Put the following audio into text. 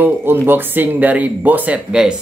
Unboxing dari Boset guys.